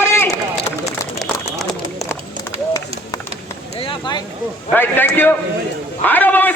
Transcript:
Right, thank you. ఆరో.